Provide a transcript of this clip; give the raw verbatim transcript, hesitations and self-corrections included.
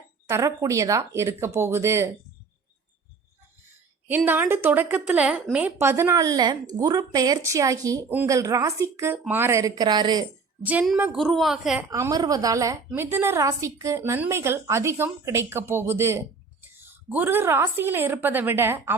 தரக்கூடியதா இருக்க போகுது. இந்த ஆண்டு தொடக்கத்துல மே பதினாலுல குரு பெயர்ச்சியாகி உங்கள் ராசிக்கு மாற இருக்கிறாரு. ஜென்ம குருவாக அமர்வதால மிதுன ராசிக்கு நன்மைகள் அதிகம் கிடைக்க போகுது. குரு ராசியில இருப்பதை விட.